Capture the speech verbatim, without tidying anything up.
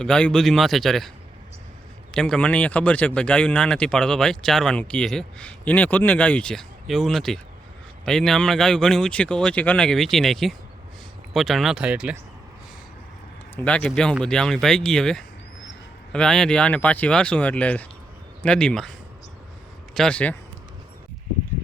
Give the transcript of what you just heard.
ગાયું બધી માથે ચરે, કેમ કે મને અહીંયા ખબર છે કે ભાઈ ગાયું ના નથી પાડતો, ભાઈ ચારવાનું કીએ છે. એને ખુદને ગાયું છે, એવું નથી ભાઈ. એને હમણાં ગાયું ઘણી ઓછી ઓછી કરી નાખી, વેચી નાખી, પોચણ ના થાય એટલે. બાકી ભેહું બધી આમણી ભાઈ ગઈ. હવે હવે અહીંયાથી આને પાછી વારશું એટલે નદીમાં ચરશે.